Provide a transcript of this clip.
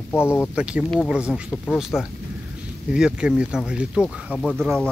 Упала вот таким образом, что просто ветками там литок ободрала.